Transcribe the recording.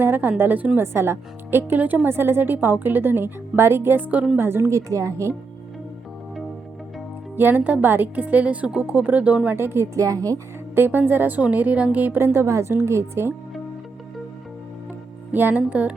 कांदा लसूण मसाला. 1 किलोच्या मसाल्यासाठी पाव किलो धने बारीक गॅस करून भाजून घेतले आहे. यानंतर बारीक किसलेले सुकं खोबरं 2 वाट्या घेतले आहे, ते पण जरा सोनेरी रंग येईपर्यंत भाजून घ्यायचे. यानंतर.